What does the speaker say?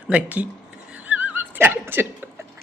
നക്കി. സ്റ്റാച്ചു.